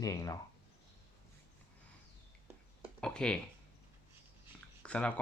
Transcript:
เองเนาะ โอเค สำหรับ